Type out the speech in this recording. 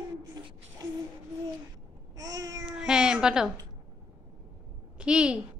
হ্যাঁ বলো কি?